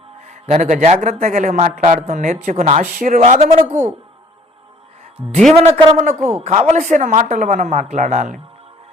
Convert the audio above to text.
కనుక జాగ్రత్త కలిగి మాట్లాడుతూ నేర్చుకున్న ఆశీర్వాదమునకు, దీవెనకరమునకు కావలసిన మాటలు మనం మాట్లాడాలి.